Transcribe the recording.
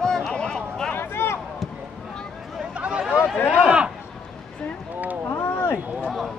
唉。